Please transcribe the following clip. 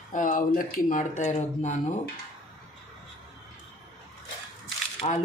ಅವಲಕ್ಕಿ ಮಾಡ್ತಾ ಇರೋದು ನಾನು.